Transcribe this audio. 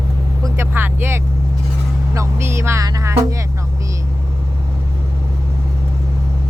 เพิ่งจะผ่านแยก หนองดีมานะคะ แยกหนองดี